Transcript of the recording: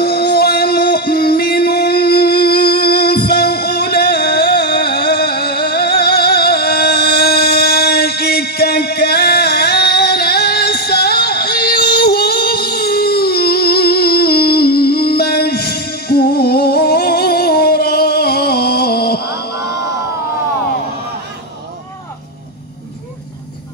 ومؤمن فأولئك كان سعيهم مشكورا.